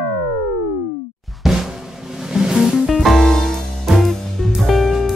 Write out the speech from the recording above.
(no speech)